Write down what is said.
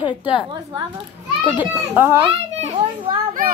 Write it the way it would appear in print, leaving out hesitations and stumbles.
Hit that. Floor's lava? Uh-huh. Floor's lava.